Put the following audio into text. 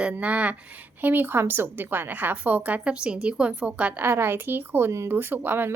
ดินหน้าให้มีความสุขดีกว่านะคะ โฟกัสกับสิ่งที่ควรโฟกัสอะไรที่คุณรู้สึกว่ามัน